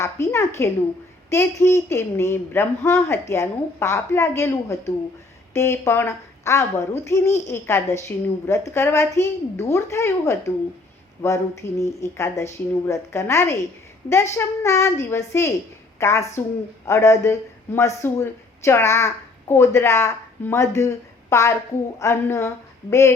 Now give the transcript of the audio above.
કાપી નાખેલું, તેથી તેમને બ્રહ્મ હત્યાનું પાપ લાગેલું હતું. તે પણ આ વરુથીની એકાદશીનું વ્રત કરવાથી દૂર થયું હતું. વરુથીની એકાદશીનું વ્રત કરનારે દશમના દિવસે કાસું, અડદ, મસૂર, ચણા, કોદરા, મધ, પારકું અન્ન, બે.